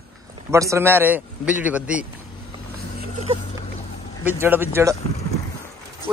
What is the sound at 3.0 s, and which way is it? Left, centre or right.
Vehicle, right.